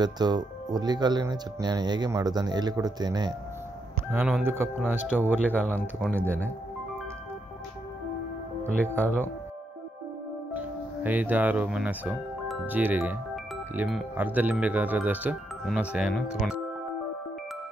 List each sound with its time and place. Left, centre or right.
0.0 s speech: centre
4.1 s speech: centre
5.5 s speech: centre
6.1 s speech: centre
8.7 s speech: centre
10.5 s speech: centre